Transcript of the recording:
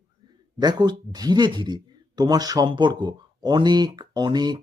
দেখো ধীরে ধীরে তোমার সম্পর্ক অনেক অনেক।